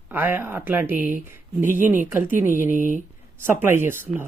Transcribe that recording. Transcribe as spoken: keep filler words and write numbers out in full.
అట్లాంటి నెయ్యిని, కల్తీ నెయ్యిని సప్లై చేస్తున్నారు.